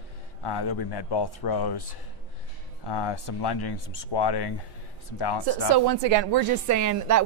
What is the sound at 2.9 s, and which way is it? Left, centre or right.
Speech, left.